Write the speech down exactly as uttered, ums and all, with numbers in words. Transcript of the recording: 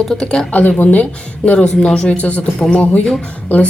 То таке, але вони не розмножуються за допомогою.